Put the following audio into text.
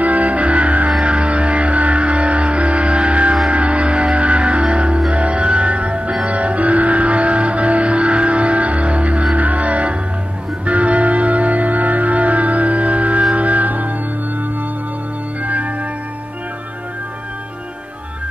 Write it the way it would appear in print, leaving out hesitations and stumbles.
(no speech)